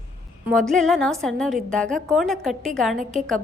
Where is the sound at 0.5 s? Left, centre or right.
Centre.